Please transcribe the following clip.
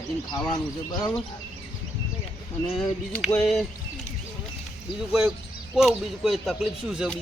ખાવાનું છે, બરાબર. અને બીજું કોઈ તકલીફ શું છે?